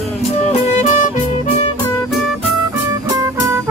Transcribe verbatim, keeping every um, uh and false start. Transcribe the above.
(no speech)